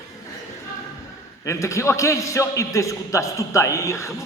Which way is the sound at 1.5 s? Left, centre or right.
Left.